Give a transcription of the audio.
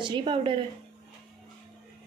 कचरी पाउडर है।